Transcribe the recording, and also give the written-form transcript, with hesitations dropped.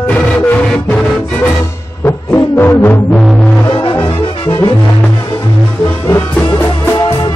Que no lo.